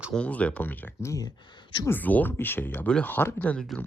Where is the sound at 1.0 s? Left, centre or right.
Left.